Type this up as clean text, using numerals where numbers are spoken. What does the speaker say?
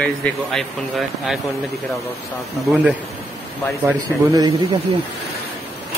Guys देखो iPhone में दिख रहा होगा साफ बूंदे, बारिश की बूंदे दिख रही कैसी है।